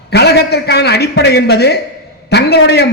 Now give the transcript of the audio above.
கழகத்திற்கான அடிப்படை என்பது தங்களுடைய.